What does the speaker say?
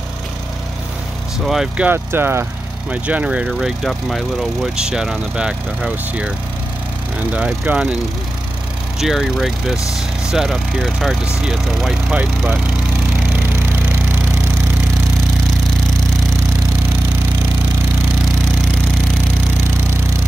So I've got my generator rigged up in my little wood shed on the back of the house here, and I've gone and jerry-rigged this setup here. It's hard to see, it's a white pipe, but